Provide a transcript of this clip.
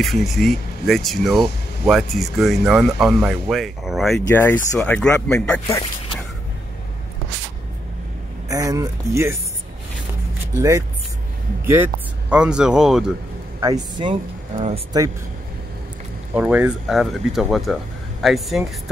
Definitely let you know what is going on on my way. Alright guys, so I grabbed my backpack and yes, let's get on the road. I think Stape always have a bit of water. I think.